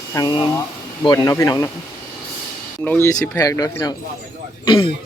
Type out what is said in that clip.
ทางบนเนาะพี่น้องเนาะ ลง 20 แพ็คเนาะพี่น้อง